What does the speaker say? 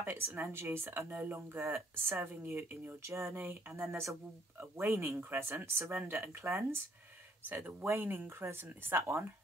Habits and energies that are no longer serving you in your journey. And then there's a waning crescent, surrender and cleanse. So the waning crescent is that one.